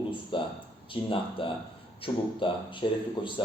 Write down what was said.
Ulus'ta, Cinnah'ta, Çubuk'ta, Şereflikoçhisar.